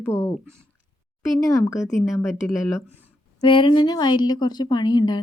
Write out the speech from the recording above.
പോവും. പിന്നെ നമുക്ക് തിന്നാൻ പറ്റില്ലല്ലോ. വേരണന് വയലിൽ കുറച്ച് പണിയുണ്ടായിരുന്നു.